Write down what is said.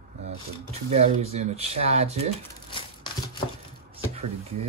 So two batteries in a charger. It's pretty good.